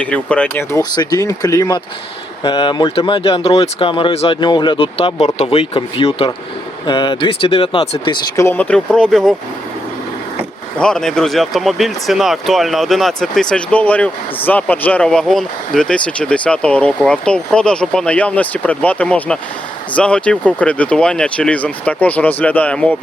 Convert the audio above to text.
Підігрів передніх двох сидінь, клімат, мультимедіа Android з камерою заднього огляду та бортовий комп'ютер. 219 тисяч кілометрів пробігу. Гарний, друзі, автомобіль. Ціна актуальна 11 тисяч доларів за Pajero Wagon 2010 року. Авто в продажу по наявності, придбати можна за готівку, кредитування чи лізинг. Також розглядаємо.